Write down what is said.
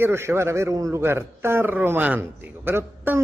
Quiero llevar a ver un lugar tan romántico, pero tan